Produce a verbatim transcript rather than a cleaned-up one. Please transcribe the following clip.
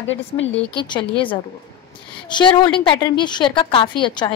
इसमें लेके चलिए ज़रूर। Share holding pattern भी इस शेयर का काफ़ी अच्छा है।